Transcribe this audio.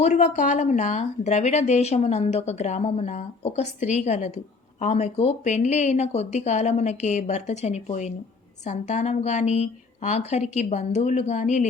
పూర్వకాలమున ద్రవిడ దేశమునందొక గ్రామమున ఒక స్త్రీ గలదు. ఆమెకు పెండ్లి అయిన కొద్ది కాలమునకే భర్త చనిపోయెను. సంతానము గాని ఆఖరికి బంధువులు గాని.